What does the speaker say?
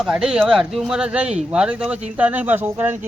કાઢી, હવે અડધી ઉંમર જ રહી મારી તો હવે ચિંતા નહીં, મારા છોકરાની.